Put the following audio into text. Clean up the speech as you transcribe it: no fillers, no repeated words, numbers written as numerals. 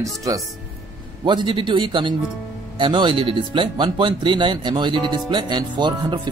Stress. Watch GT2e coming with AMOLED display, 1.39 AMOLED display and 450.